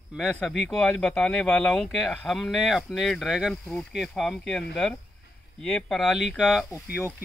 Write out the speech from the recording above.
मैं सभी को आज बताने वाला हूं कि हमने अपने ड्रैगन फ्रूट के फार्म के अंदर ये पराली का उपयोग।